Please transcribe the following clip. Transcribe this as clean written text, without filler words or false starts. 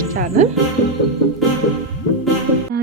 Channel.